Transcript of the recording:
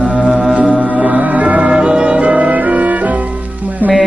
แม